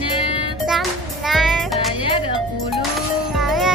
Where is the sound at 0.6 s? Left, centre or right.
Centre.